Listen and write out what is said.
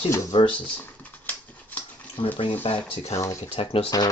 Do the verses. I'm going to bring it back to kind of like a techno sound.